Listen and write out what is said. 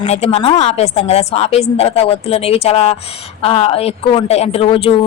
అయితే మనం ఆపేస్తాం కదా. సో ఆపేసిన తర్వాత ఒత్తులు అనేవి చాలా ఎక్కువ ఉంటాయి. అంటే రోజు.